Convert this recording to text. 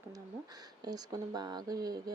వేసుకున్నాము. వేసుకుని బాగా వేగే.